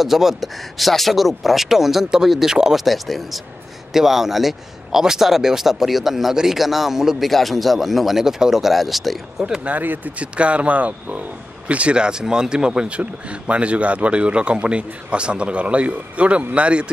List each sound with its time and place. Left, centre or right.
0.0 s speech: centre
9.7 s speech: right